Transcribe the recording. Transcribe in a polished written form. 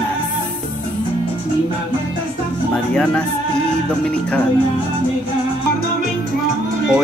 Marianas y Dominicanas.